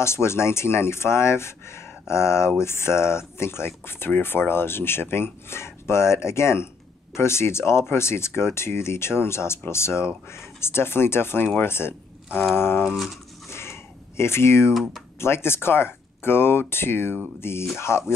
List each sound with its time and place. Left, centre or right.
0.0 s speech: left
12.8 s speech: centre
13.5 s a sound: left
14.7 s speech: centre
15.1 s speech: left